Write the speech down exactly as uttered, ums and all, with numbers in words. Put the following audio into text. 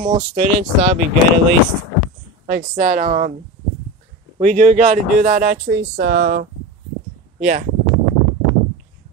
More students, that'll be good at least. Like I said, um, we do gotta do that actually, so yeah.